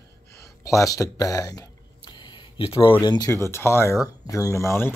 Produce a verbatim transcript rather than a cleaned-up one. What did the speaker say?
plastic bag. You throw it into the tire during the mounting.